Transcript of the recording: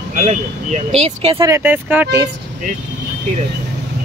अलग है ये अलग। टेस्ट कैसा रहता है इसका? टेस्ट टेस्ट ही रहता है।